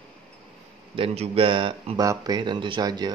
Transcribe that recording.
Dan juga Mbappe tentu saja.